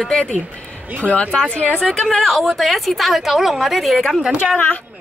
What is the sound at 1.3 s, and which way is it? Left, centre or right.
Speech, left.